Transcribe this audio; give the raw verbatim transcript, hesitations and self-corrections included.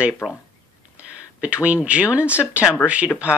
April. Between June and September, she deposited.